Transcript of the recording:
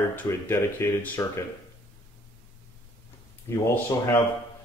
To a dedicated circuit. You also have